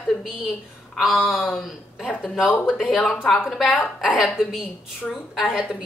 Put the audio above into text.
To be, I have to know what the hell I'm talking about. I have to be truth. I have to be